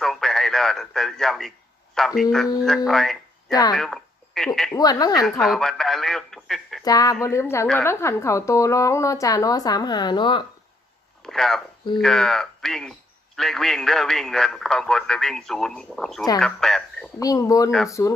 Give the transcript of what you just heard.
ส่งไปให้แล้ว แต่ย้ำอีก ซ้ำอีกสักหน่อย อย่าลืม งวดว่างหันเขา วันนาลืม จ้า บ่ลืมจ้า งวดว่างหันเขาโตรองเนาะจ้าเนาะ 35 เนาะ ครับ ก็วิ่ง เลขวิ่งเด้อ วิ่งเงินข้างบนนะ วิ่ง 0 0 กับ 8 วิ่งบน ครับ 0